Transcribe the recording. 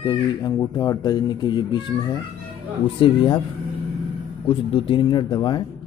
भी अंगूठा और तर्जनी के जो बीच में है उसे भी आप कुछ 2-3 मिनट दबाएं।